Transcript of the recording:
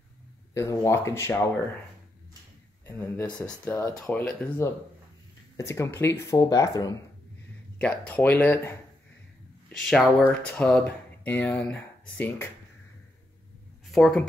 There's a walk-in shower. And then this is the toilet. It's a complete full bathroom. Got toilet, shower, tub, and sink. Four